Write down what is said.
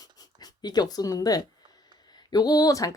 이게 없었는데 요거 잠깐.